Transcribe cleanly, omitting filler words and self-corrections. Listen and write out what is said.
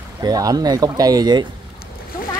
Kìa ảnh gốc cây rồi vậy.